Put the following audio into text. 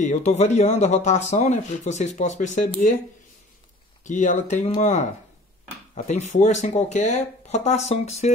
Eu estou variando a rotação, né, para que vocês possam perceber que ela tem força em qualquer rotação que